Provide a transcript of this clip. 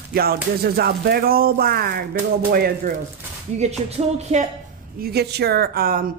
Y'all, this is a big old bag, big old boy of drills. You get your toolkit, you get your